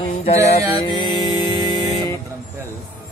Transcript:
Jayati. Mantram tells.